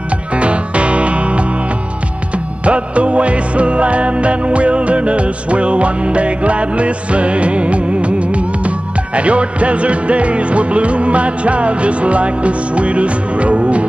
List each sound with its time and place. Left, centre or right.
0.3 s music: right